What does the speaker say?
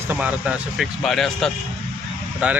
मारत नाही, असे फिक्स भाडे असतात डायरेक्ट.